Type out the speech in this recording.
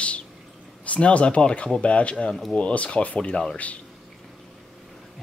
Snails, I bought a couple batch and well, let's call it $40.